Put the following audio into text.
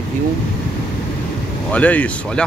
Viu? Olha isso, olha a